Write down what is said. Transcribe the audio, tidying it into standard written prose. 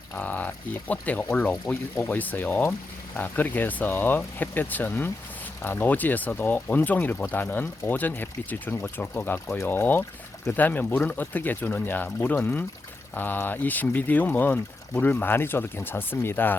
이 꽃대가 올라오고 있어요. 그렇게 해서 햇볕은 노지에서도 온종일보다는 오전 햇빛이 주는 것 좋을 것 같고요. 그 다음에 물은 어떻게 주느냐? 물은 이 심비디움은 물을 많이 줘도 괜찮습니다.